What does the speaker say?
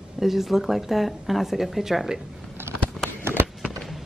It just looked like that, and I took a picture of it.